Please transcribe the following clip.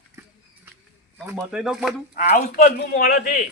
તમને બતાવી દઉં બધું. આવું જ પણ હું મોડેથી.